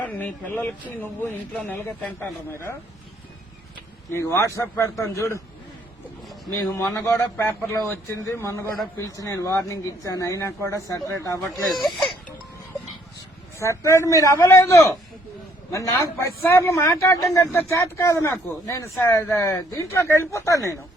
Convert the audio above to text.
నీ పిల్లలకి నువ్వు ఇంట్లో నిలగ తింటారు మీరు. నీకు వాట్సాప్ పెడతాను చూడు. మీకు మొన్న కూడా పేపర్లో వచ్చింది, మొన్న కూడా పిలిచి నేను వార్నింగ్ ఇచ్చాను, అయినా కూడా సెటరేట్ అవ్వట్లేదు. సెటరేట్ మీరు అవ్వలేదు. మరి నాకు 10 సార్లు మాట్లాడడం కంటే చేత కాదు నాకు. నేను దీంట్లోకి వెళ్ళిపోతాను నేను.